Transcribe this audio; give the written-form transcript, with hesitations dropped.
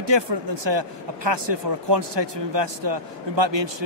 Different than, say, a passive or a quantitative investor who might be interested.